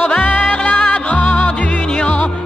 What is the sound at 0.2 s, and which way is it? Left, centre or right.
Music, left.